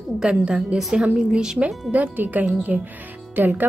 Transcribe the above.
गंदा, जैसे हम इंग्लिश में डर्टी कहेंगे। टेल का।